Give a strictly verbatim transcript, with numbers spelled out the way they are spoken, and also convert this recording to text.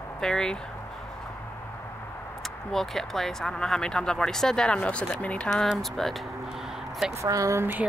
Very well kept place. I don't know how many times I've already said that. I know I've said that many times, but I think from here.